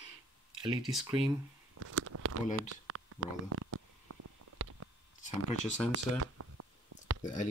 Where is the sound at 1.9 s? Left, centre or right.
Right.